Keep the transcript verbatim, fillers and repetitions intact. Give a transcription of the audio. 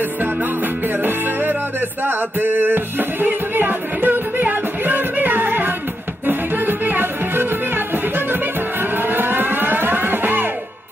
No, che era sera d'estate.